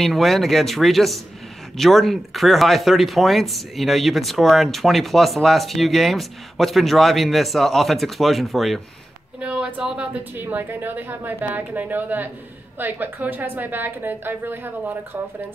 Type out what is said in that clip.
Win against Regis. Jordyn, career high 30 points. You know, you've been scoring 20 plus the last few games. What's been driving this offense explosion for you? You know, it's all about the team. Like, I know they have my back, and I know that, like, my coach has my back, and I really have a lot of confidence.